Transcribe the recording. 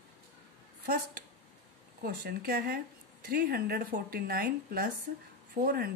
First question क्या है, 349 plus 400।